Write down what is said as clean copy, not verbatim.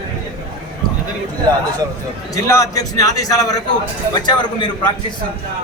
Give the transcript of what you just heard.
జిల్లా అధ్యక్షుని ఆదేశాల వరకు వచ్చే వరకు మీరు ప్రాక్టీస్.